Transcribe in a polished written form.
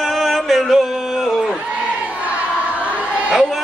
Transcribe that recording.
Melo.